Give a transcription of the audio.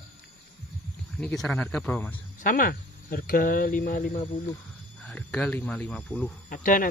Ini kisaran harga berapa, Mas? Sama, harga 550. Harga 550. Ada.